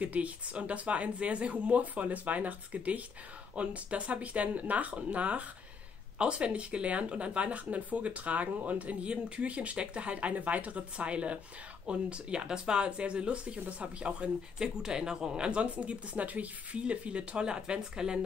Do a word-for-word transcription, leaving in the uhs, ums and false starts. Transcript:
Gedichts. Und das war ein sehr, sehr humorvolles Weihnachtsgedicht. Und das habe ich dann nach und nach auswendig gelernt und an Weihnachten dann vorgetragen. Und in jedem Türchen steckte halt eine weitere Zeile. Und ja, das war sehr, sehr lustig und das habe ich auch in sehr guter Erinnerung. Ansonsten gibt es natürlich viele, viele tolle Adventskalender.